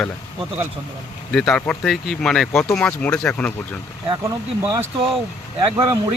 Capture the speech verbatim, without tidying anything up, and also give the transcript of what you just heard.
গতকাল সন্ধ্যাবেলা। দিয়ে তারপর থেকে কি মানে কত মাছ মরেছে এখনো পর্যন্ত? এখন অবধি মাছ তো একভাবে মরে।